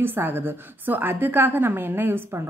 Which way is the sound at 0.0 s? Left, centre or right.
Right.